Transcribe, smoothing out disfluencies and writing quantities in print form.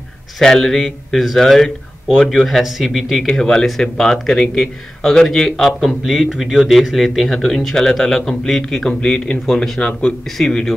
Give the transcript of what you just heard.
Salary, result और जो है CBT के हवाले से बात करेंगे। अगर ये आप कंप्लीट वीडियो देख लेते हैं तो इंशाअल्लाह ताला कंप्लीट की कंप्लीट इंफॉर्मेशन आपको इसी वीडियो।